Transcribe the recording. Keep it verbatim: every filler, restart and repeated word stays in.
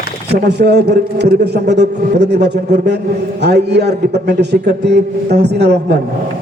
সমাজসেবা ও পরি- পরিবেশ সম্পাদক পদে নির্বাচন করবেন আইইআর ডিপার্টমেন্টের শিক্ষার্থী তাহসিনা রহমান।